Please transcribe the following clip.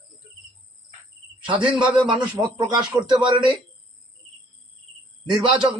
স্বাধীনভাবে মানুষ মত প্রকাশ করতে পারেনি। নির্বাচক।